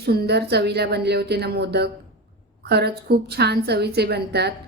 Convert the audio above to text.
सुंदर चवीला बनले होते ना मोदक, खरंच खूप छान चवीचे बनतात.